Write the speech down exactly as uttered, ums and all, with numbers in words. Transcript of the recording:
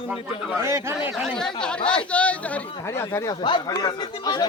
এখানে এখানে। হারিয়ে আছে, হারিয়ে আছে।